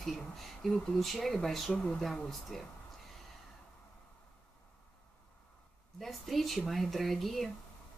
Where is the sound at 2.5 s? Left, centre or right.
Centre.